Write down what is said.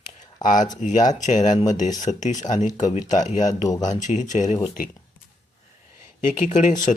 आज या चेहऱ्यांमध्ये सतीश आणि कविता या दोघांचीही चेहरे होती. एकीकडे.